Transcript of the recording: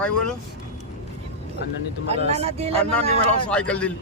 काय बोलू? अण्णांनी तुम्हाला अण्णांनी मला सायकल दिली.